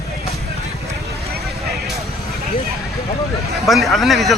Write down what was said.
ಬಂದು ಅದನ್ನೇ ವಿಜಲ್.